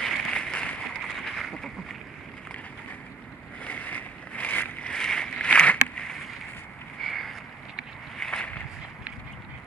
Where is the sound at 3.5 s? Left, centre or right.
Left.